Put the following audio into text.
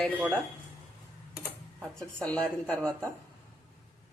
కూడా పచ్చడి చల్లారిన తర్వాత.